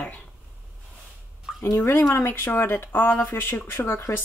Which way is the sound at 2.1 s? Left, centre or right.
Left.